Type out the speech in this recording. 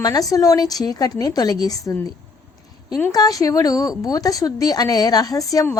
మనసులోని చీకటిని తొలగిస్తుంది. ఇంకా శివుడు భూతశుద్ధి అనే రహస్యం.